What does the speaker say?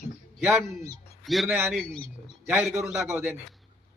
घ्या निर्णय आणि जाहीर करून टाकावं त्यांनी.